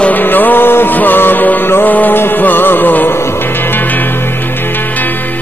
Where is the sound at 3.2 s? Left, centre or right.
Left.